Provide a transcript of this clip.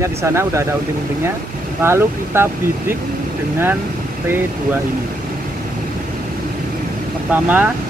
Di sana udah ada unting-untingnya. Lalu kita bidik dengan P2 ini. Pertama.